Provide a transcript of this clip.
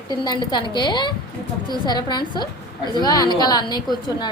పెట్టిందండి తనకి. చూసారా ఫ్రెండ్స్, ఇదిగో వెనకాల అన్నయ్య కూర్చున్నాడు.